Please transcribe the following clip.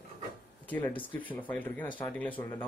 கீழே டிஸ்கிரிப்ஷனில் ஃபைல் இருக்குது, நான் ஸ்டார்டிங்லேயே சொல்லிட்டேன்.